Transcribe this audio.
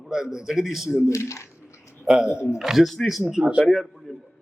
கூட இந்த ஜெகதீஷ், இந்த ஜஸ்டிஸ் சொல்லி தனியார் பள்ளி.